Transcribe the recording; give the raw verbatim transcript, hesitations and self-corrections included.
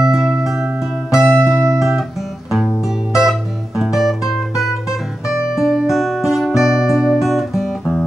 (no speech)